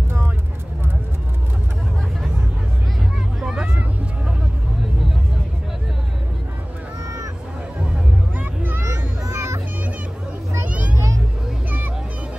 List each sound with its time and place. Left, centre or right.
3.3 s vehicle: centre
8.4 s music: right
9.3 s music: right
10.6 s vehicle: right